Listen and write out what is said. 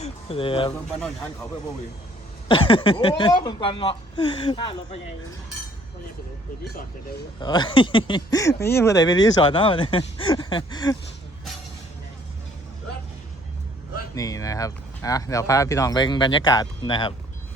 เดี๋ยว บ้านนอนทานเขาไปบ่มี โอ้เป็นกันเนาะ ถ้ารถไปไง ไปไงไปรีสอร์ทจะเร็ว โอ้ย นี่เพื่อไหนไปรีสอร์ทเนาะ นี่นะครับอ่ะเดี๋ยวพาพี่น้องไปบรรยากาศนะครับ